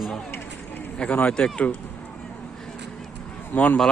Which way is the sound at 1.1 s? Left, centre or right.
Left.